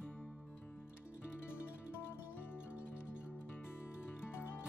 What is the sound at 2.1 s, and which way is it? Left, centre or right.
Music, left.